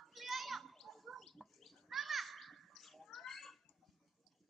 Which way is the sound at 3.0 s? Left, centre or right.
Centre.